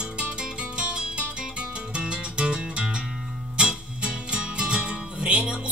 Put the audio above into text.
Время.